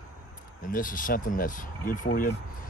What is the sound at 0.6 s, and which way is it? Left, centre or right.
Speech, left.